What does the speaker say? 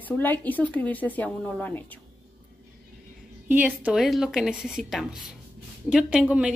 Su like y suscribirse si aún no lo han hecho. Y esto es lo que necesitamos. Yo tengo medio